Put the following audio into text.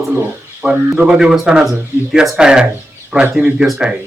पोहोचलो, पण खंडोबा देवस्थानाचा इतिहास काय आहे, प्राचीन इतिहास काय आहे?